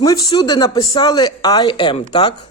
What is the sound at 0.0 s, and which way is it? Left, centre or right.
Speech, centre.